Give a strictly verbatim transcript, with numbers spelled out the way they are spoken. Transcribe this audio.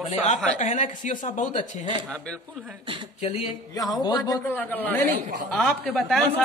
आपका कहना है कि सी ओ साहब बहुत अच्छे हैं। हाँ बिल्कुल है। चलिए बहुत बहुत नहीं नहीं आपके बताया।